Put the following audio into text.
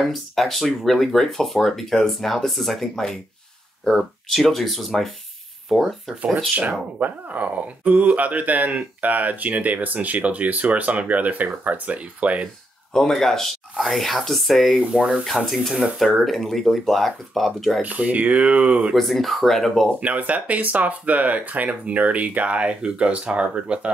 I'm actually really grateful for it because now this is, I think, Sheedlejuice was my fourth or fifth show. Wow. Who, other than Geena Davis and Sheedlejuice, who are some of your other favorite parts that you've played? Oh my gosh. I have to say Warner Cuntington III in Legally Black with Bob the Drag Queen. Cute. Was incredible. Now, is that based off the kind of nerdy guy who goes to Harvard with